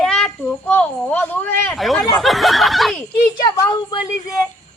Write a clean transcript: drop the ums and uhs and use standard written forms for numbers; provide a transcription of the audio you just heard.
ધોકો હોવો જોવે. ઈ ચા બાહુબલી છે.